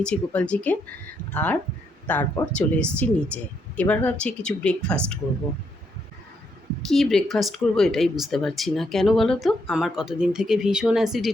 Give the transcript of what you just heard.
গোপালজিকে, আর তারপর চলে এসেছি নিচে। এবার ভাবছি কিছু ব্রেকফাস্ট করব। কি ব্রেকফাস্ট করব এটাই বুঝতে পারছি না। কেন বলো তো? আমার কতদিন থেকে ভীষণ অ্যাসিডিটি।